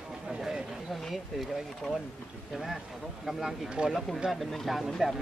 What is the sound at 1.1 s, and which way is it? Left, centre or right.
Speech, centre.